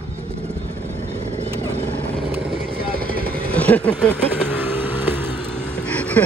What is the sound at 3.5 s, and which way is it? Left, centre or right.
Speech, centre.